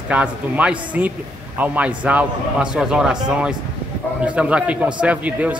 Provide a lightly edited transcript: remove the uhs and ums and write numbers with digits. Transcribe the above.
Casas, do mais simples ao mais alto, com as suas orações. Estamos aqui com o servo de Deus.